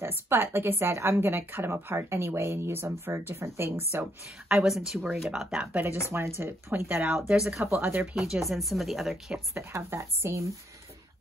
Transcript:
This. But like I said, I'm gonna cut them apart anyway and use them for different things. So I wasn't too worried about that, but I just wanted to point that out. There's a couple other pages in some of the other kits that have that same